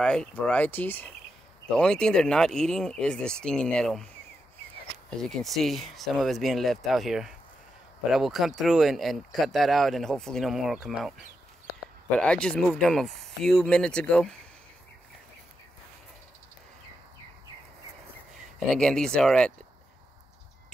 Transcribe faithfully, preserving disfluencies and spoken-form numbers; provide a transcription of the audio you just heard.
Varieties. The only thing they're not eating is the stinging nettle. As you can see, some of it's being left out here. But I will come through and, and cut that out, and hopefully no more will come out. But I just moved them a few minutes ago. And again, these are at